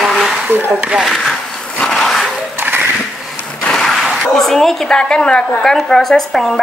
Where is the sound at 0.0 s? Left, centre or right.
Centre.